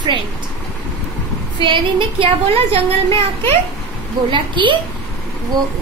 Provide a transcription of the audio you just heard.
Friend. Fairy ने क्या बोला जंगल में आके? बोला कि वो।